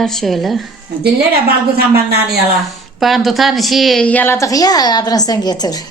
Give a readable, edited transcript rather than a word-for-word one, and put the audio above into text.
Şöyle. Dillere bal tutan ben yala. Ben tutan işi yaladık ya, adını sen getir.